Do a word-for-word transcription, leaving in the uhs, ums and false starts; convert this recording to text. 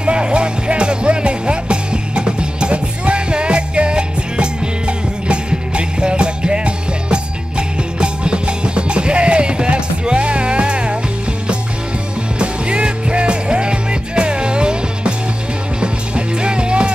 My heart kind of running hot. That's when I got to move, because I can't catch. Hey, that's why you can hold me down. I don't want.